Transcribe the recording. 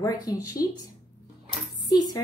Working sheet, scissors.